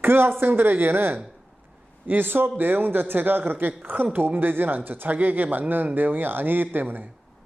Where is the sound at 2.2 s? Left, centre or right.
Right.